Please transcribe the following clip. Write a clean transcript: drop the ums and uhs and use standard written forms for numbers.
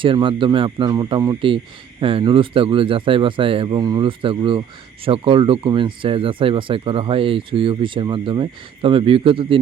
এর মাধ্যমে আপনার মোটামুটি নুরুস্তাগুলো যাচাই বাছাই এবং নুরুস্তাগুলো সকল ডকুমেন্টস যাচাই বাছাই করা হয় এই সুই অফিসের মাধ্যমে। তবে বিগত দিনে।